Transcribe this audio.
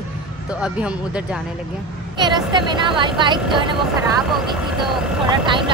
तो अभी हम उधर जाने लगे हैं। रास्ते में ना हमारी बाइक जो है ना वो ख़राब हो गई थी, तो थोड़ा टाइम।